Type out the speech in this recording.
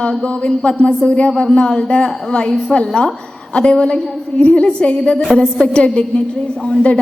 ഗോവിന്ദ് പത്മസൂര്യ പറഞ്ഞ ആളുടെ വൈഫല്ല. അതേപോലെ ഞാൻ സീരിയൽ ചെയ്തത്. Respected dignitaries on the